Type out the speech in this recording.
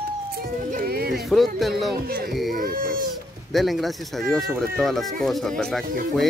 Disfrútenlo y pues denle gracias a Dios sobre todas las cosas, ¿verdad? Que fue